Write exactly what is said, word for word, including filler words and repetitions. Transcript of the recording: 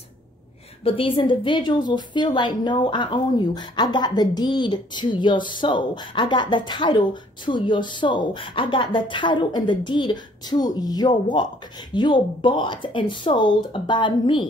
But these individuals will feel like, no, I own you. I got the deed to your soul. I got the title to your soul. I got the title and the deed to your walk. You're bought and sold by me.